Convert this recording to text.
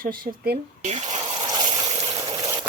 সর্ষের তেল।